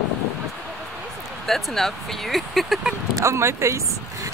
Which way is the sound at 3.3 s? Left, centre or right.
Right.